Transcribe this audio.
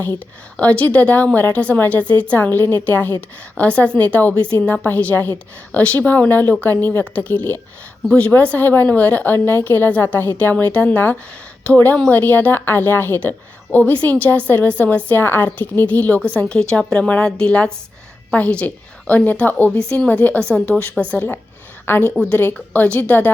नाहीत. अजितदादा मराठा समाजाचे चांगले नेते आहेत, असाच नेता ओबीसींना पाहिजे आहेत, अशी भावना लोकांनी व्यक्त केली आहे. भुजबळ साहेबांवर अन्याय केला जात आहे, त्यामुळे त्यांना थोड्या मर्यादा आल्या आहेत. ओबीसींच्या सर्व समस्या, आर्थिक निधी लोकसंख्येच्या प्रमाणात दिलाच पाहिजे, अन्यथा ओबीसींमध्ये असंतोष पसरलाय आणि उद्रेक. अजितदादा.